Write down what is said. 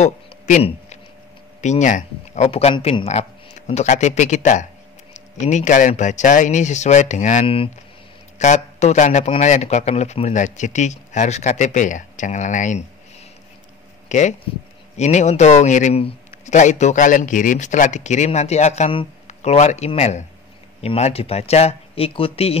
PIN-nya. Oh, bukan PIN, maaf. Untuk KTP kita. Ini kalian baca, ini sesuai dengan kartu tanda pengenal yang dikeluarkan oleh pemerintah. Jadi harus KTP ya, jangan lain. Oke. Ini untuk ngirim. Setelah itu kalian kirim, setelah dikirim nanti akan keluar email. Email dibaca, ikuti.